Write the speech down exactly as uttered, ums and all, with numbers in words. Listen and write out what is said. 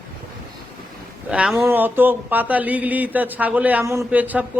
এমন অত পাতা লিখলি, তা ছাগলে এমন পেচ্ছাপ।